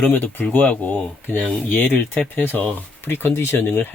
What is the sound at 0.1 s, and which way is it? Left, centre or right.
Speech, left.